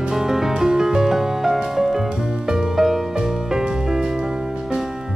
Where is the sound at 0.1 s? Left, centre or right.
Centre.